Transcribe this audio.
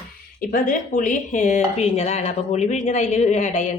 ഇപ്പം അത് പുളി പിഴിഞ്ഞതാണ്. അപ്പോൾ പുളി പിഴിഞ്ഞത് അതിൽ ആഡ് ചെയ്യണ്ട.